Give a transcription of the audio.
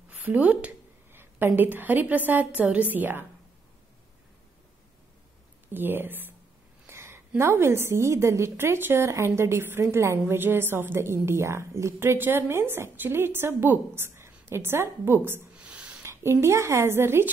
Flute, Pandit Hariprasad Chaurasia. Yes. Now we'll see the literature and the different languages of the India. Literature means actually it's a books. It's a books. India has a rich